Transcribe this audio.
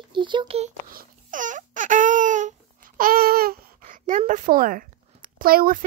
It's okay. Number 4. Play with